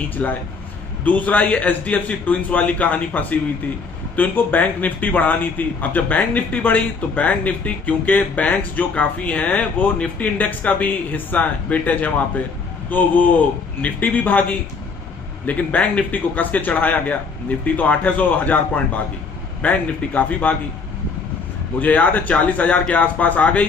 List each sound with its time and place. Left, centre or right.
0.2 s speech: centre
15.4 s speech: left
21.7 s speech: left